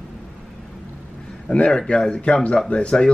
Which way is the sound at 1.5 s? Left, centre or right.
Left.